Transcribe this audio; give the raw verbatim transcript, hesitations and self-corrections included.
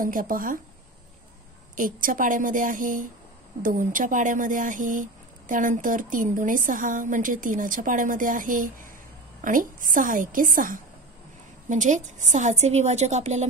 संख्या पहा, एकच्या पाड्यामध्ये आहे, दोनच्या पाड्यामध्ये आहे, त्यानंतर तीन दोने सहा म्हणजे तीनाच्या पाड्यामध्ये आहे आणि सहा एके सहा, म्हणजे सहाचे विभाजक आपल्याला.